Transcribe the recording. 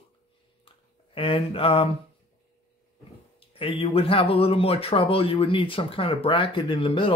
And you would have a little more trouble. You would need some kind of bracket in the middle.